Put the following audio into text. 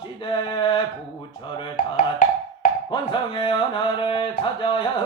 시대의 부처를 찾 권성의 언어를 찾아야.